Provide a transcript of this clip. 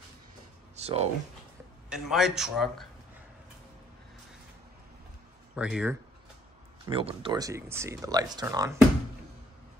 So in my truck, right here, let me open the door so you can see the lights turn on.